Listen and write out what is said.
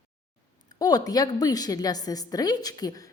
От якби ще для сестрички.